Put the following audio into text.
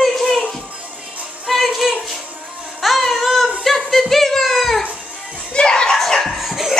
Patty cake! Patty cake! I love Justin Bieber! Yeah!